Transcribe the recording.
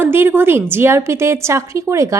দীর্ঘদিন জিআরপিতে চাকরি করে।